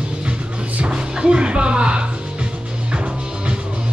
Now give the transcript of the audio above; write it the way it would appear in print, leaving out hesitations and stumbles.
Kurwa mać!